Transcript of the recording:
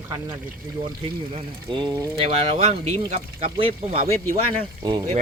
คันน่ะจะโยนทิ้งอยู่แล้วเนี่ย แต่ว่าระว่างดิมกับเวฟผมว่าเวฟดีกว่านะ อืม